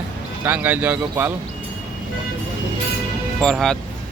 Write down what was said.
Tangail Joygopal Farhad.